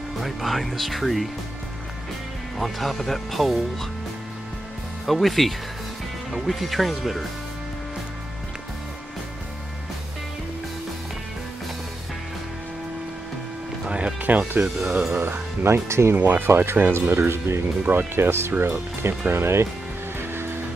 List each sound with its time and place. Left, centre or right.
0.2 s speech: centre
2.6 s speech: centre
5.0 s speech: centre
13.8 s speech: right
14.5 s speech: right
15.2 s speech: right
17.1 s speech: right
20.2 s music: right